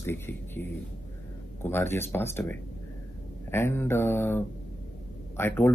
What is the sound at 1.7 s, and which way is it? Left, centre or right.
Speech, centre.